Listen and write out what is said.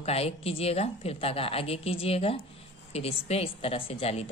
का एक कीजिएगा, फिर धागा आगे कीजिएगा, फिर इस पे इस तरह से जाली।